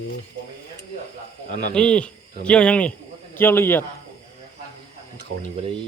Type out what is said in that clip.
อันนั้น นี่เกี่ยวยังนี่ เกี่ยวละเอียด เขานี่บ่ได้